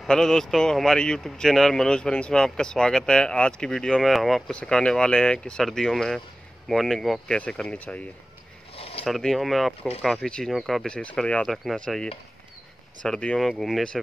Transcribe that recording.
Hello दोस्तों, हमारे YouTube channel Manoj Prince में आपका स्वागत है। आज की वीडियो में हम आपको सिखाने वाले हैं कि सर्दियों में मॉर्निंग वॉक कैसे करनी चाहिए। सर्दियों में आपको काफ़ी चीज़ों का विशेषकर याद रखना चाहिए। सर्दियों में घूमने से।